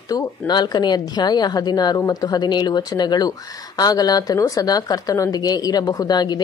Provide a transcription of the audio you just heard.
4ನೇ ಅಧ್ಯಾಯ 16 ಮತ್ತು 17 ವಚನಗಳು. ಆಗಲಾತನು ಸದಾ ಕರ್ತನೊಂದಿಗೆ ಇರಬಹುದಾಗಿದೆ.